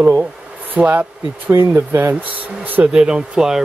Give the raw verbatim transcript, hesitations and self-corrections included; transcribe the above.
Little flap between the vents so they don't fly.